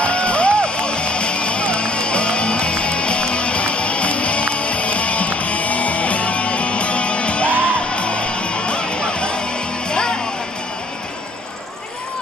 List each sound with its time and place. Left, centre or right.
0.0 s music: left